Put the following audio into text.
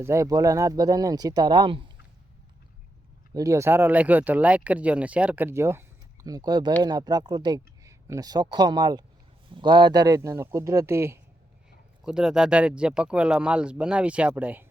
જય ભોલેનાથ બધાને ને સીતારામ. વિડીયો સારો લાગ્યો હોય તો લાઈક કરજો અને શેર કરજો. અને કોઈ ભાઈના પ્રાકૃતિક અને ચોખ્ખો માલ, ગાય આધારિત અને કુદરત આધારિત જે પકવેલો માલ બનાવી છે આપણે.